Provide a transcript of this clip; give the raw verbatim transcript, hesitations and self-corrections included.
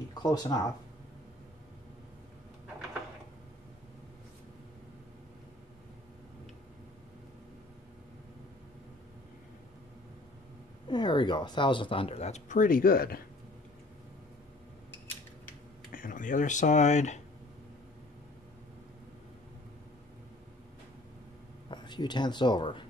Close enough. There we go, a thousandth under. That's pretty good. And on the other side, a few tenths over.